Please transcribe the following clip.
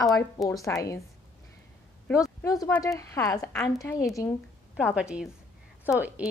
Our pore size. Rose water has anti-aging properties, so